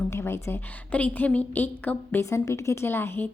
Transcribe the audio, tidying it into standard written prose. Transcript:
ठेवायचं आहे. तर इथे मी 1 कप बेसन पीठ घेतलेलं आहे.